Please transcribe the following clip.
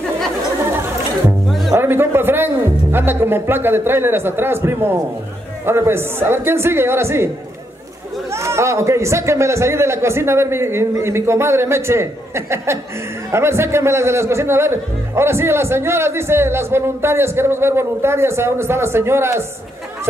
Ahora mi compa Frank anda como placa de tráiler hasta atrás, primo. Ahora pues, a ver quién sigue, ahora sí. Ah, ok, sáquenmelas ahí de la cocina, a ver, mi comadre Meche. A ver, sáquenmelas de la cocina, a ver. Ahora sí, las señoras, dice, las voluntarias, queremos ver voluntarias. ¿A dónde están las señoras?